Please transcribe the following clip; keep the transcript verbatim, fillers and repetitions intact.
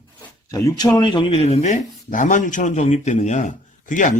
자, 육천 원이 적립이 되는데 나만 육천 원 적립되느냐? 그게 아니.